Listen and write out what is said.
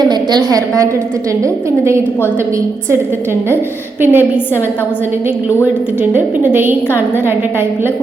Metal hair band എടുത്തിട്ടുണ്ട്. പിന്നെ ദേ ഇതുപോലത്തെ ബീഡ്സ് എടുത്തിട്ടുണ്ട്. പിന്നെ B7000-ന്റെ ഗ്ലൂ എടുത്തിട്ടുണ്ട്. പിന്നെ ദേ ഈ കാണുന്ന രണ്ട് ടൈപ്പിലെ